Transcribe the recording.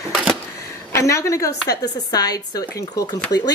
I'm now going to go set this aside so it can cool completely.